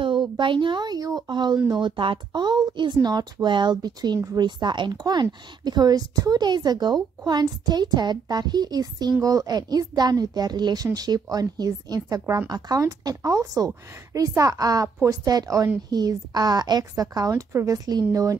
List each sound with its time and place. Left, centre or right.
0.7 s speech: right
9.2 s speech: right
15.9 s speech: right
17.5 s speech: right
17.7 s speech: right